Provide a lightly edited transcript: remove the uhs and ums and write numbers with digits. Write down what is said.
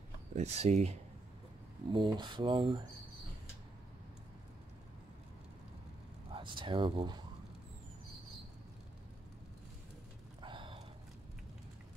Let's see more flow. That's terrible.